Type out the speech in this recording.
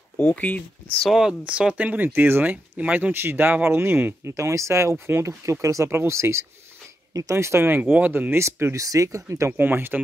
Ou que só tem boniteza, né? Mas não te dá valor nenhum. Então esse é o ponto que eu quero usar para vocês. Então está uma engorda nesse período de seca. Então como a gente está